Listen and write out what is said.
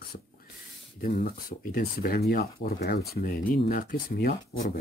إذا نقصو، إذا 784 ناقص 104.